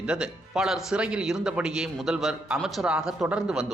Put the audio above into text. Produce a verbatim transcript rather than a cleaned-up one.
பலர் சிறையில் இருந்தபடியே முதல்வர், அமைச்சராக தொடர்ந்து வந்து.